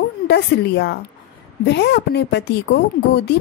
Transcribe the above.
डस लिया। वह अपने पति को गोदी।